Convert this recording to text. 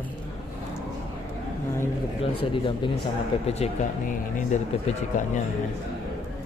Nah, ini kebetulan saya didampingin sama PPJK nih. Ini dari PPJK-nya ya.